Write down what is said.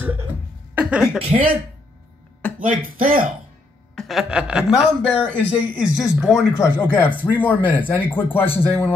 He can't, like, fail. Like, Mountain Bear is just born to crush. Okay, I have 3 more minutes. Any quick questions anyone